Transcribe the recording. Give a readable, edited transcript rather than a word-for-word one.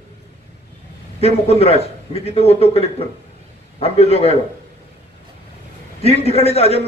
ते मुकुंदराज, मी तिथं होतो कलेक्टर आंबेजोगाईला. 3 ठिकाणी.